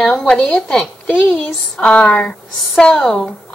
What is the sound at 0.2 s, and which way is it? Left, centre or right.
A woman's voice, centre.